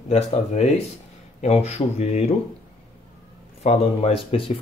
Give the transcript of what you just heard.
Desta vez é um chuveiro, falando mais especificamente.